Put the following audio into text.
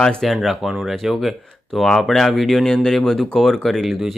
ખાસ ધ્યાન રાખવાનું રહેશે. ઓકે, તો આપણે આ વિડીયોની અંદર એ બધું કવર કરી લીધું છે.